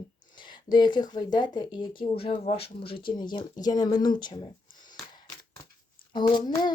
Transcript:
До яких ви йдете і які вже в вашому житті не є неминучими. Головне.